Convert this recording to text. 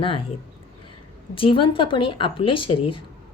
आहेत. जिवंतपणी आपले शरीर.